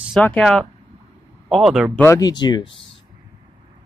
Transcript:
Suck out all their buggy juice.